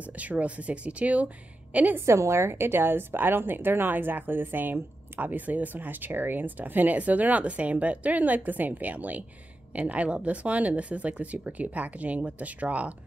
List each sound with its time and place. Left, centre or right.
0.2 s speech: right
2.0 s a woman's voice: right